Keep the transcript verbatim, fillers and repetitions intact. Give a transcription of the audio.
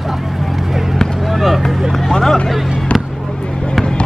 One up. One up, nigga.